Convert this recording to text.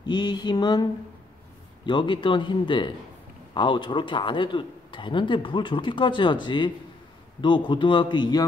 이 힘은 여기 있던 힘인데, 아우, 저렇게 안 해도 되는데 뭘 저렇게까지 하지? 너 고등학교 2학년.